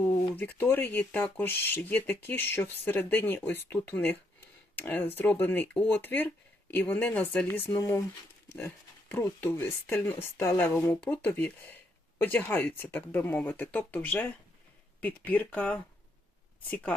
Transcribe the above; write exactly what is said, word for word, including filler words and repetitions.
У Вікторії також є такі, що всередині ось тут у них зроблений отвір, і вони на залізному прутові, сталевому прутові одягаються, так би мовити. Тобто вже підпірка цікава.